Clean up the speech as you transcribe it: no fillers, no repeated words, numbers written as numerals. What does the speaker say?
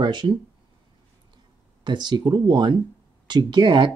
Expression that's equal to 1 to get.